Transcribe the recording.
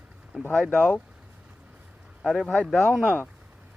ভাই দাও, আরে ভাই দাও না।